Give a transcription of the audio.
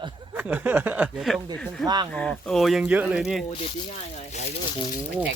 เดี๋ยวต้องเด็ดข้างๆออก โอ้ยังเยอะเลยนี่ โอ้เด็ดง่ายๆหน่อย โอ้โห